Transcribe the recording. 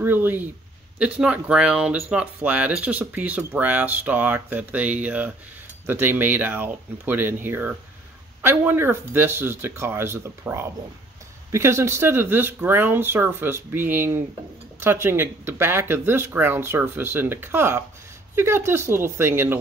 Really, it's not ground, it's not flat, it's just a piece of brass stock that they made out and put in here. I wonder if this is the cause of the problem. Because instead of this ground surface being touching the back of this ground surface in the cup, you got this little thing in the